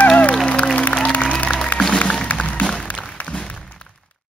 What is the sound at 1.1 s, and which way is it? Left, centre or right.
Music, left.